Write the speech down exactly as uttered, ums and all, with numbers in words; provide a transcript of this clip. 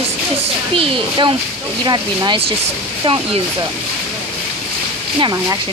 Just, just be, don't, you don't have to be nice, just don't use them. Never mind, actually.